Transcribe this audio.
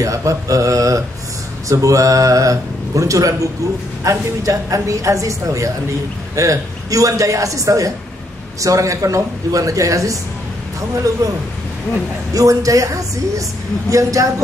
Apa sebuah peluncuran buku Andi Aziz tahu ya, Iwan Jaya Aziz tahu ya, seorang ekonom Iwan Jaya Aziz tahu nggak lu bro? Iwan Jaya Aziz yang jago.